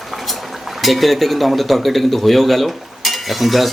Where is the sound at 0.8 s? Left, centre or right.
Centre.